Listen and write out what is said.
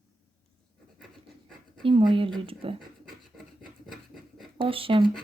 I moje liczby 8,